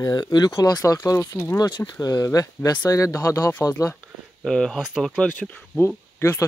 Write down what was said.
Ölü kol hastalıkları olsun, bunlar için ve vesaire daha fazla hastalıklar için bu göz taşı.